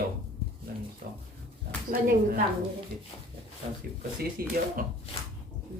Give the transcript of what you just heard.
หนึ่งสองสาม มันยังอยู่ต่ำอยู่เลย เจ็ดแปดเก้าสิบก็สี่สี่เอียวเนาะ